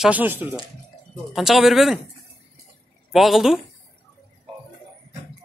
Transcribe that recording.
Шашылыш түрдө. Канчага бербедиң? Баа кылдыбы?